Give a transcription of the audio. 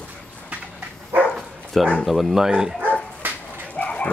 Turn number 9.